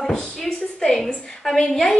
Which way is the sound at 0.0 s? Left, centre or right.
Centre.